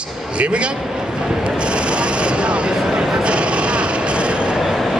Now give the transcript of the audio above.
Here we go.